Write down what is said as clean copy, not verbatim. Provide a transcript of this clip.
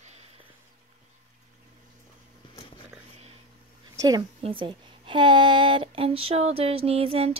Taytum, you say head and shoulders, knees and